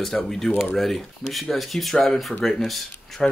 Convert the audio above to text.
That we do already. Make sure you guys keep striving for greatness. Try